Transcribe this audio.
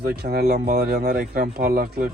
Kenar lambalar yanar, ekran parlaklık.